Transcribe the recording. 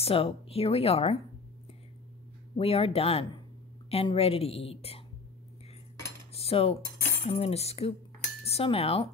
So here we are. We are done and ready to eat. So I'm going to scoop some out.